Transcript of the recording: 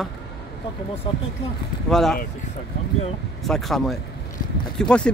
Attends, comment ça pète là? Voilà. C'est que ça crame bien. Hein. Ça crame, ouais. Tu crois que c'est